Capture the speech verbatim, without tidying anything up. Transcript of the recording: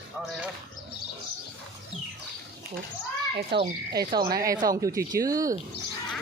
ไอ้ส่งไอ้ส่งนะไอ้ส่งจูจื้อจื้อ.